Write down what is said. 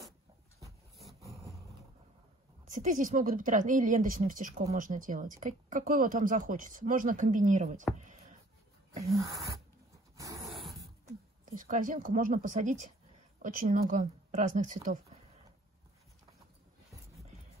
Цветы здесь могут быть разные. И ленточным стежком можно делать. Какой вот вам захочется. Можно комбинировать. То есть в корзинку можно посадить очень много разных цветов.